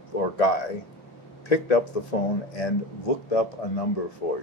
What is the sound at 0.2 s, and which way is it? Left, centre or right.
Speech, left.